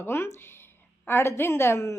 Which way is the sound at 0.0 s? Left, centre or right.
Left.